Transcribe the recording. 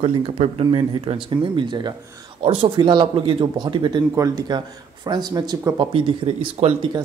का लिंक आपको बटन में नहीं तो स्क्रीन में मिल जाएगा। और सो फिलहाल आप लोग ये जो बहुत ही बेहतरीन क्वालिटी का फ्रेंच मैचिप का पपी दिख रहे, इस क्वालिटी का।